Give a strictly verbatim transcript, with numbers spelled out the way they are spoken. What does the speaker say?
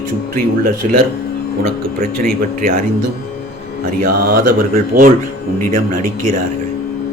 சுற்றியுள்ள சிலர் உனக்கு பிரச்சனை பற்றி அறிந்தும் அறியாதவர்கள் போல் உன்னிடம் நடிக்கிறார்கள்.